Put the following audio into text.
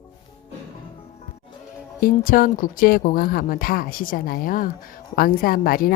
인천국제공항 하면 다 아시잖아요. 왕산 마리나.